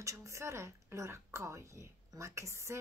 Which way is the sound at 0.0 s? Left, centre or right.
Right.